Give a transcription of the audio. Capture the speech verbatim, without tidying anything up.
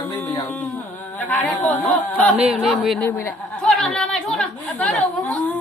မေးမရဘူး။ တခါတည်းထိုးထိုး နေနေမေးနေမေးနဲ့ ထိုးတော့လာမထိုးတော့အသားတော့ဝင်။